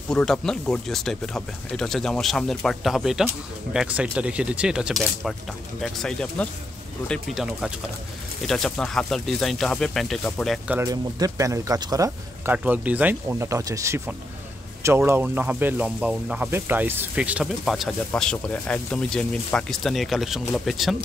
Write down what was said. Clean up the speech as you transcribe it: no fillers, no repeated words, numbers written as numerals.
পুরোটা আপনার গর্জিয়াস টাইপের হবে। এটা হচ্ছে জামার সামনের পার্টটা হবে, এটা ব্যাক সাইডটা রেখে দিচ্ছি। এটা হচ্ছে ব্যাক পার্টটা, ব্যাক সাইডে আপনার পুরোটাই পিটানো কাজ করা। এটা হচ্ছে আপনার হাতার ডিজাইনটা হবে, প্যান্টের কাপড় এক কালারের মধ্যে প্যানেল কাজ করা, কাটওয়ার্ক ডিজাইন। ওড়নাটা হচ্ছে শিফন, চওড়া ওড়না হবে, লম্বা ওড়না হবে। প্রাইস ফিক্সড হবে 5500 করে। একদমই জেনুইন পাকিস্তানি এই কালেকশনগুলো পেচ্ছেন।